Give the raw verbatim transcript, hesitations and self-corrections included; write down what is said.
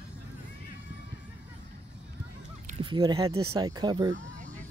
If you would have had this side covered,